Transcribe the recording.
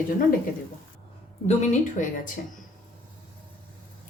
জন্য ঢেকে দেব। 2 মিনিট হয়ে গেছে।